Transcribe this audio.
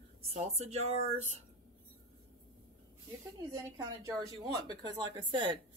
Salsa jars. You can use any kind of jars you want because, like I said,